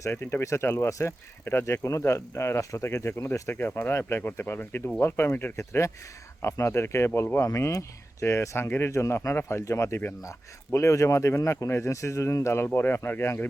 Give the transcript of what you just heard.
এই তিনটা ভিসা চালু আছে। এটা যে কোনো রাষ্ট্র থেকে, যে কোনো দেশ থেকে আপনারা অ্যাপ্লাই করতে পারবেন। কিন্তু ওয়ার্ক পারমিটের ক্ষেত্রে আপনাদেরকে বলবো আমি যে হাঙ্গেরির জন্য আপনারা ফাইল জমা দিবেন না, বলেও জমা দেবেন না। কোনো এজেন্সি যদি দালাল পরে আপনাকে হাঙ্গেরি।